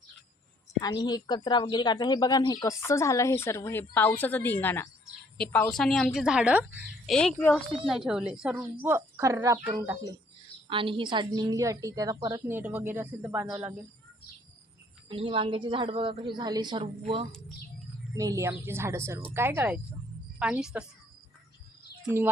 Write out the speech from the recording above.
आणि हे कचरा वगैरे काढतं. हे बघा ना, हे कसं झालं हे सर्व. हे पावसाचा धिंगाणा. हे पावसाने आमची झाडं एक व्यवस्थित नाही ठेवले, सर्व खराब करून टाकले. आणि ही साड निघली वाटते, त्याला परत नेट वगैरे असेल तर बांधावं लागेल. आणि ही वांग्याची झाड बघा कशी झाली, सर्व मेली आमची झाडं सर्व. काय करायचं, पाणीच तसं.